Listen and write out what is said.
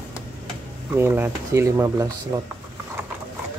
Ini laci 15 slot.